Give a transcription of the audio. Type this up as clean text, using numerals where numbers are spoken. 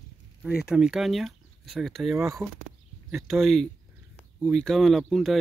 Ahí está mi caña, esa que está ahí abajo. Estoy ubicado en la punta.